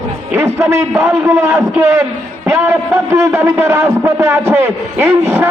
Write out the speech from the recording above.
ইসলামী দলগুলো আজকে পেয়ার পদ্ধতির দাবিতে রাজপথে আছে।